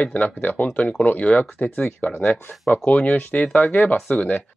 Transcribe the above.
入ってなくて、本当にこの予約手続きからね、購入していただければすぐね、